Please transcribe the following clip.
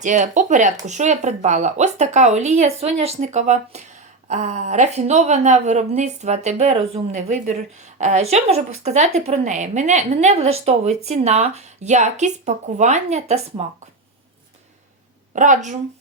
По порядку, що я придбала? Ось така олія соняшникова, рафінована, виробництва АТБ, розумний вибір. Що можу сказати про неї? Мене влаштовує ціна, якість, пакування та смак. Раджу.